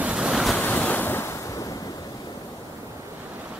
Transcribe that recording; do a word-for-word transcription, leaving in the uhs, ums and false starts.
(no speech)